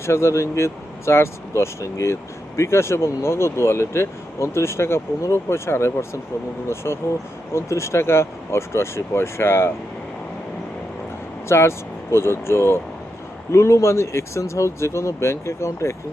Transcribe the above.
হাজার ringgit, charge 10 ringgit. বিকাশ এবং নগদ ওয়ালেটে 29 টাকা 15 পয়সা, 2.5% প্রণোদনা সহ 29 টাকা 88 পয়সা, চার্জ প্রযোজ্য। লুলু money exchange house যে কোনো ব্যাংক অ্যাকাউন্টে 1।